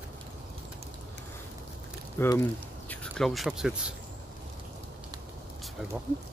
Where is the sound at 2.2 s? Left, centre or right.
Centre.